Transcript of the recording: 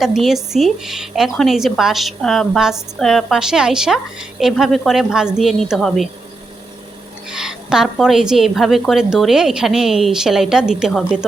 দিয়েছি। এখন এই যে বাস পাশে আইসা এভাবে করে ভাঁজ দিয়ে নিতে হবে। তারপর এই যে এভাবে করে দৌড়ে এখানে এই সেলাইটা দিতে হবে। তো।